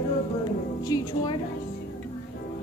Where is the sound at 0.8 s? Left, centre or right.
Centre.